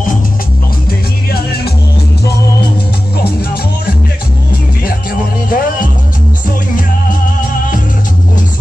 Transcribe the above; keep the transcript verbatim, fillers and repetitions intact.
Donde mire al mundo con amor de cumbia. Mira qué bonito, ¿eh? Soñar un